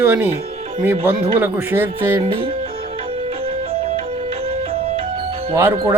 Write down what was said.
వీడియోని మీ బంధువులకు షేర్ చేయండి, వారు కూడా.